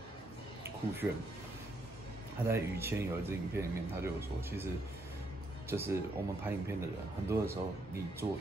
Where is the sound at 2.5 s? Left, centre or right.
Centre.